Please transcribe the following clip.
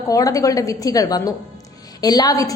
കോടതികളുടെ വിധികൾ വന്നു. എല്ലാ